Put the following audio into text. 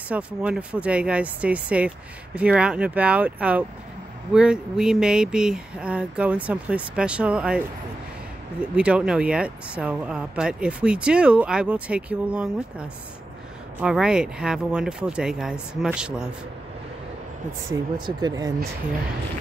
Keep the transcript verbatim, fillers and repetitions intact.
Yourself a wonderful day, guys. Stay safe. If you're out and about, uh, we're, we may be uh, going someplace special. I, we don't know yet. So, uh, but if we do, I will take you along with us. All right. Have a wonderful day, guys. Much love. Let's see. What's a good end here?